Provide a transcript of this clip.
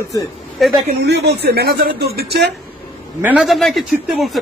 এই দেখেন উনিও বলছে ম্যানেজারের দোষ দিচ্ছে, ম্যানেজার নাকি ছিটতে বলছে।